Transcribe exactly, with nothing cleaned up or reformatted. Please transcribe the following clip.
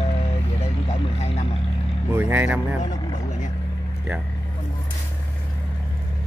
Về đây cũng cỡ mười hai năm rồi. mười hai năm ha. Nó cũng bự rồi nha. Dạ.